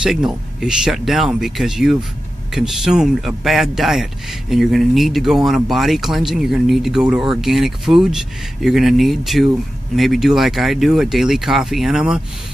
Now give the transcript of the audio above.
Signal is shut down because you've consumed a bad diet, and you're going to need to go on a body cleansing. You're going to need to go to organic foods. You're going to need to maybe do like I do, a daily coffee enema.